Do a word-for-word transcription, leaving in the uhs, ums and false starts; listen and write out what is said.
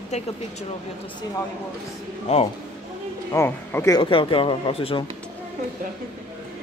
Take a picture of you to see how it works. Oh. Oh, okay, okay, okay, okay. 好，师兄。